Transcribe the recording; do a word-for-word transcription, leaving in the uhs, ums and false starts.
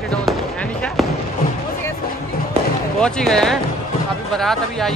है निशा, पहुंच ही गए हैं। अभी बारात अभी आई।